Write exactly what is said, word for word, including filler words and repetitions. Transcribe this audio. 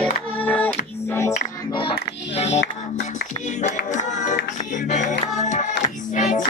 Srećana mira, živela, živela i sreća.